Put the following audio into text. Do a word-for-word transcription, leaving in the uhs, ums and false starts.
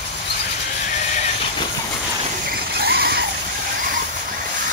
(no speech)